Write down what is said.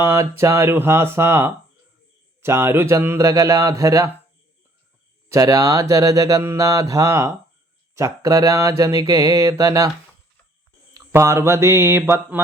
ചാരുഹാസ ചാരുചന്ദ്രകലാധര ചരാചര Jagannath ചക്രരാജനികേതന. Parvati Padma.